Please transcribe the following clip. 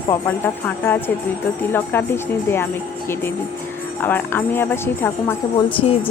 কপালটা ফাঁকা আছে, তুই তো তিলক কাটিস নি, দে আমি কেটে দিই। আবার আমি আবার সেই ঠাকুমাকে বলছি।